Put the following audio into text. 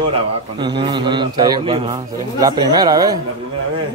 Hora va, cuando Sí, bueno, sí. La primera vez. La primera vez.